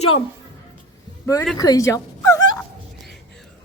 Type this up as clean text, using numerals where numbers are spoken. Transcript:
Böyle kayacağım.